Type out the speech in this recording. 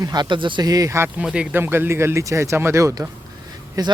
आता जसं हे हातमध्ये एकदम गल्ली गल्लीच्या ह्याच्यामध्ये होतं. हे.